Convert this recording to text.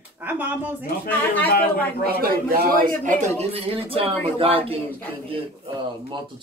I'm almost Don't think everybody I feel like I think guys. I think any time a guy can get multitude.